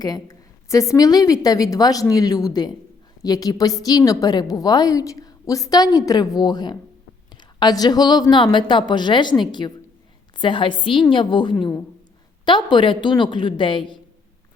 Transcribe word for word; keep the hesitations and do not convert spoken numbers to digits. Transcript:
Це сміливі та відважні люди, які постійно перебувають у стані тривоги. Адже головна мета пожежників – це гасіння вогню та порятунок людей.